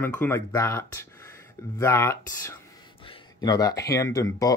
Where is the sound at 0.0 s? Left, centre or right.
Centre.